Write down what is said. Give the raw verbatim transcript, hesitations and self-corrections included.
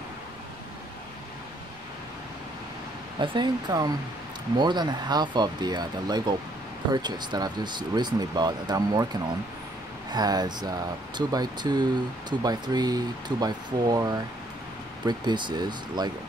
I think um, more than half of the, uh, the Lego purchase that I've just recently bought that I'm working on has uh, two by two, two by three, two by four brick pieces, like.